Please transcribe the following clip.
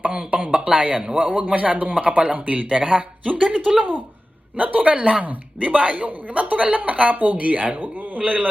Pangbaklayan. Huwag masyadong makapal ang filter, ha? Yung ganito lang, oh. Natural lang. 'Di ba? Yung natural lang nakapugian. Huwag mong.